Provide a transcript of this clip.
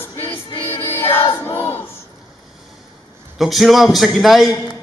Πλειστηριασμούς. Το ξύλωμα που ξεκινάει.